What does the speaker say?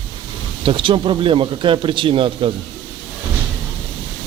Так в чем проблема? Какая причина отказа?